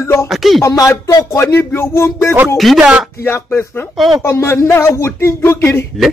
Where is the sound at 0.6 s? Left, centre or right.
Left.